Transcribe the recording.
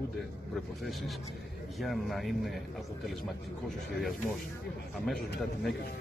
Προϋποθέσεις για να είναι αποτελεσματικός ο σχεδιασμός αμέσως μετά την έκδοση.